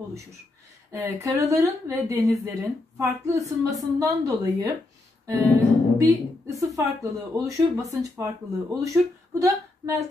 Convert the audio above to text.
Oluşur. Karaların ve denizlerin farklı ısınmasından dolayı bir ısı farklılığı oluşur, basınç farklılığı oluşur. Bu da melt.